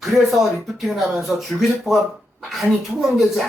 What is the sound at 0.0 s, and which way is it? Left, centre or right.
Speech, centre.